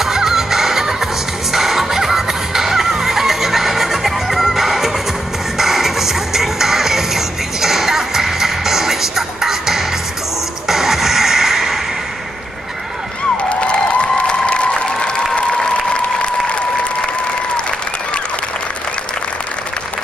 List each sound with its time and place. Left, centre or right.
0.0 s music: centre
13.6 s applause: left